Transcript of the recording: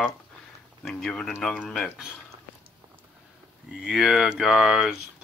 Up and give it another mix. Yeah, guys,